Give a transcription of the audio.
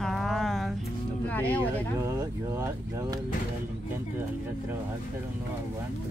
Ah. No, porque yo hago el intento de salir a trabajar, pero no aguanto.